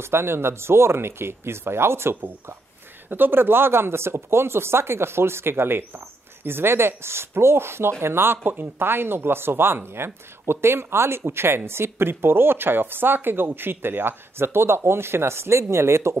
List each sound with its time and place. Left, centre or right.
0.0 s speech: right
3.1 s speech: right